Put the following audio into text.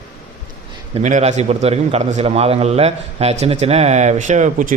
இந்த மீனராசியை பொறுத்த வரைக்கும் கடந்த சில மாதங்களில் சின்ன சின்ன விஷப்பூச்சி.